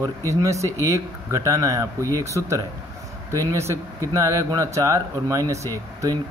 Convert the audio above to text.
और इनमें से एक घटाना है आपको, ये एक सूत्र है। तो इनमें से कितना आ गया, गुणा 4 और -1, तो इन।